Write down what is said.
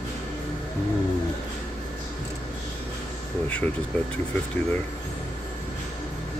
Probably should have just bet 250 there.